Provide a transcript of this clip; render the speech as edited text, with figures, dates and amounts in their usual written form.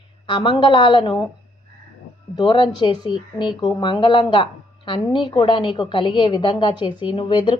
అమంగళాలను దూరం చేసి నీకు మంగళంగా అన్నీ కూడా నీకు కలిగే విధంగా చేసి నువ్వు.